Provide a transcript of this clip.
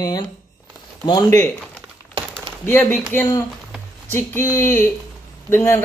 Monde. Dia bikin ciki dengan